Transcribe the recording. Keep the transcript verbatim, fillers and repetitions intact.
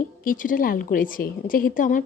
কিছুটা লাল করেছি, যেহেতু আমার।